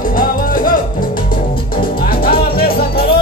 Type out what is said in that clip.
Acábate esa.